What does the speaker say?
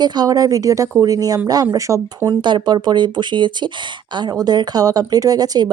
খাওয়ার আর ভিডিওটা করিনি আমরা, আমরা সব বোন তারপর পরে বসিয়েছি, আর ওদের খাওয়া কমপ্লিট হয়ে গেছে। এবার।